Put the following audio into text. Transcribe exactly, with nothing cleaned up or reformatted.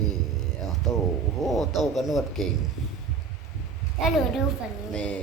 เอาโต้โอ้โหโต้ก็นวดเก่ง แล้วหนูดูฝั่งนี้ นี่